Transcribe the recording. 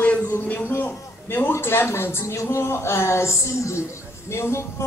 Mehu Clement, mehu Cindy, mehu.